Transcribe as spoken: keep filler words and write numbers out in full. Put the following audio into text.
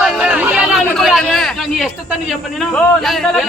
ನೀ ಏನು ಅನುಕೂಲ ಅದೇ? ನೀ ಎಷ್ಟು ತನ್ನಿ చెప్ప ನೀನು.